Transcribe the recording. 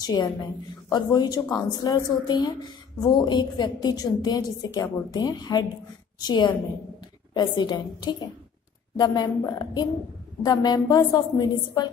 Chairman. और वही जो काउंसलर्स होते हैं वो एक व्यक्ति चुनते हैं जिसे क्या बोलते हैं? Head, chairman, president, ठीक है। The members of municipal.